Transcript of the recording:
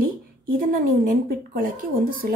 ಇದನ್ನು ನೀವು ನೆನ್ಪಿಟ್ಕೊಳ್ಳೋಕ್ಕೆ ಒಂದು ಸುಲಭ.